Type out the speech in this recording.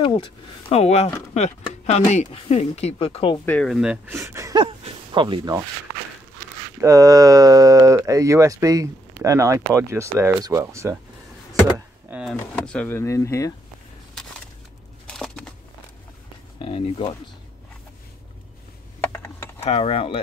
Oh wow, how neat. You can keep a cold beer in there. Probably not. A USB and iPod just there as well. So and let's have it in here. And you've got power outlet.